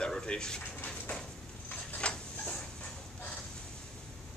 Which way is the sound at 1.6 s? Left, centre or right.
Centre.